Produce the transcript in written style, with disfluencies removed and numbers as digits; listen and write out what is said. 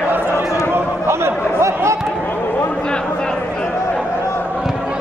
Kommen!